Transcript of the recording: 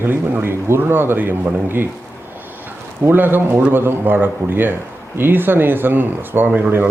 என்னுடைய குருநாதரையும் வணங்கி உலகம் முழுவதும் வாழக்கூடிய ஈசனேசன் சுவாமிகளுடைய.